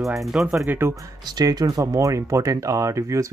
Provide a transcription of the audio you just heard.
And don't forget to stay tuned for more important reviews.